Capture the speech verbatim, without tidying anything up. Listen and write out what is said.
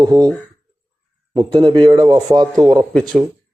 മുത്തുനബിയുടെ വഫാത്ത് ഉറപ്പിച്ചു.